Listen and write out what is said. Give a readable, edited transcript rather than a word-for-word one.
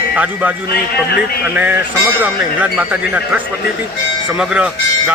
આજુબાજુની પબ્લિક અને સમગ્ર અમને હિંગળાજ માતાજીના ટ્રસ્ટ વતીથી સમગ્ર.